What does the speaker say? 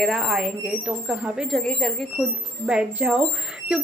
आएंगे तो कहाँ पे जगह करके खुद बैठ जाओ, क्योंकि।